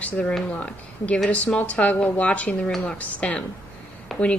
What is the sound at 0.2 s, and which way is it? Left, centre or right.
A woman's voice, centre.